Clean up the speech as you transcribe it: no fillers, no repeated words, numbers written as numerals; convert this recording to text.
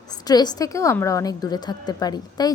Stress থেকেও আমরা অনেক দূরে থাকতে পারি। তাই।